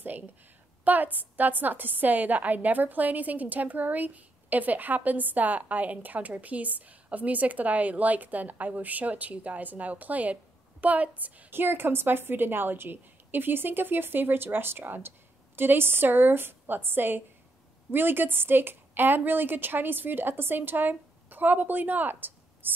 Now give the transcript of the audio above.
Thing. But that's not to say that I never play anything contemporary. If it happens that I encounter a piece of music that I like, then I will show it to you guys and I will play it. But here comes my food analogy. If you think of your favorite restaurant, do they serve, let's say, really good steak and really good Chinese food at the same time? Probably not.